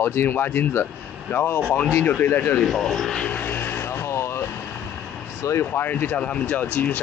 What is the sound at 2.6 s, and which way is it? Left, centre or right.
Speech, centre.